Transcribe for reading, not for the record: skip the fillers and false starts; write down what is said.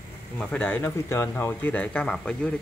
Nhưng mà phải để nó phía trên thôi, chứ để cá mập ở dưới.